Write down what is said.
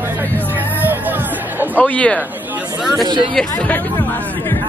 Oh yeah. Yes, sir. That shit, yes, sir.